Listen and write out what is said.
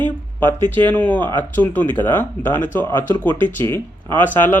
పత్తి చేను అచ్చు ఉంటుంది కదా, దానితో అచ్చులు కొట్టించి ఆ సాళ్ళ.